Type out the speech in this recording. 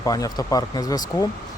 Пані Автопарк на зв'язку.